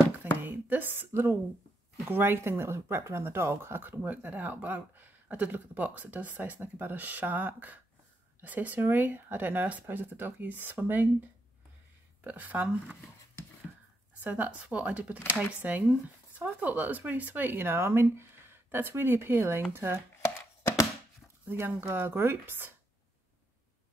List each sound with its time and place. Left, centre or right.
0.4 s a sound: right
2.0 s speech: right
12.2 s speech: right
14.2 s speech: right
21.5 s speech: right